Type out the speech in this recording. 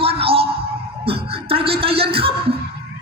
วันออก ใจเย็นใจเย็นครับ